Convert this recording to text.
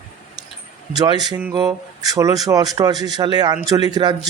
জয়সিংহ 1688 সালে আঞ্চলিক রাজ্য।